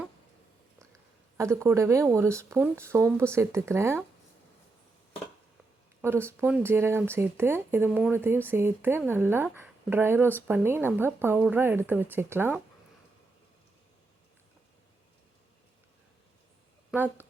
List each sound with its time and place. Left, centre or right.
1.4 s speech: centre
6.0 s speech: centre
16.9 s speech: centre